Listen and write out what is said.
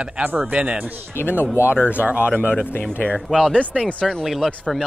I've ever been in. Even the waters are automotive themed here. Well, this thing certainly looks familiar.